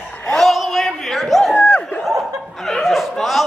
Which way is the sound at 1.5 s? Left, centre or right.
Left.